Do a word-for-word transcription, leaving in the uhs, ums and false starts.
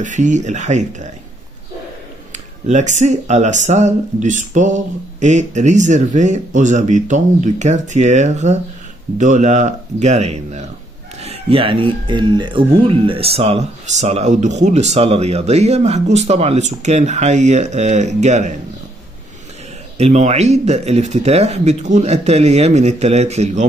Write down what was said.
في الحي بتاعي. L'accès à la salle du sport est réservé aux habitants du quartier de la Garenne. يعني القبول الصالة في الصالة أو الدخول للصالة الرياضية محجوز طبعا لسكان حي جارين. المواعيد الافتتاح بتكون التالية من الثلاث للجمعة.